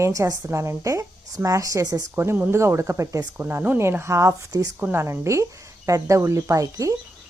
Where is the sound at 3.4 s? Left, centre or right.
Right.